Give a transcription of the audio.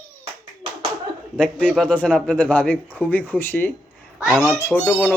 দেখতেই পাচ্ছেন আপনাদের ভাবি খুবই খুশি, আর আমার ছোট বোন।